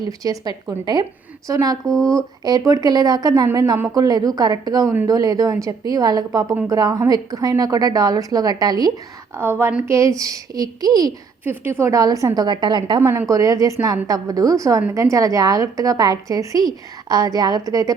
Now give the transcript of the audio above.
Lift చేసి పెట్టుకుంటే. So నాకు ఎయిర్పోర్ట్కి వెళ్ళేదాకా దాని మీద నమ్మకం లేదు, కరెక్ట్గా ఉందో లేదో అని చెప్పి. వాళ్ళకి పాపం గ్రామ్ ఎక్కువైనా కూడా డాలర్స్లో కట్టాలి. 1 kgకి $54 ఎంతో కట్టాలంట. మనం కొరియర్ చేసిన అంత అవ్వదు. సో అందుకని చాలా జాగ్రత్తగా ప్యాక్ చేసి జాగ్రత్తగా అయితే.